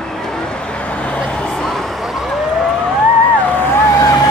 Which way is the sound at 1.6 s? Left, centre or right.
Centre.